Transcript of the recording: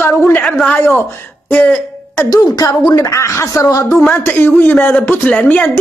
Ugu necebnahayoo adduunkaan ugu nibcaa Xasan oo hadduu maanta iigu yimaado Puntland miyaan.